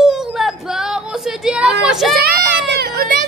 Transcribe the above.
Pour ma part, on se dit à la prochaine.